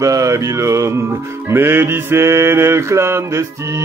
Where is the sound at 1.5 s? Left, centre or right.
Right.